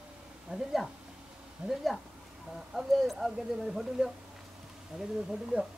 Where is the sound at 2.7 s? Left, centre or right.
Centre.